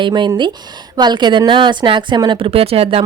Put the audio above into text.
ఏమైంది, వాళ్ళకి ఏదైనా స్నాక్స్ ఏమైనా ప్రిపేర్ చేద్దాం.